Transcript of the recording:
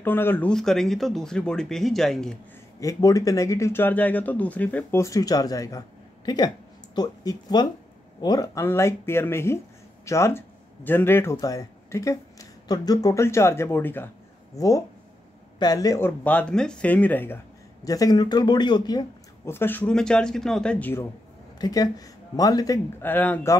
Electron अगर loose करेंगी तो दूसरी बॉडी पे ही जाएंगे। एक बॉडी पे नेगेटिव चार्ज आएगा तो दूसरी पे पॉजिटिव चार्ज आएगा, ठीक है। तो इक्वल और अनलाइक पेयर में ही चार्ज जनरेट होता है, ठीक है। तो जो टोटल चार्ज है बॉडी का वो पहले और बाद में सेम ही रहेगा। जैसे कि न्यूट्रल बॉडी होती है उसका शुरू में चार्ज कितना होता है, 0, ठीक है। मान लेते हैं।